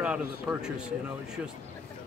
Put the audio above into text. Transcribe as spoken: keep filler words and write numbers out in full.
Proud of the purchase, you know, it's just.